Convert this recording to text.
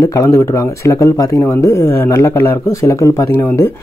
கலந்து விட்டுருவாங்க. சில கல் பார்த்தீங்கன்னா வந்து நல்ல கல்லாக இருக்கும், சில கல் பார்த்தீங்கன்னா வந்து.